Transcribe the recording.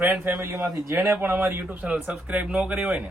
Friend ફેમિલીમાંથી જેણે પણ અમારી YouTube channel subscribe ન કરી હોય ને.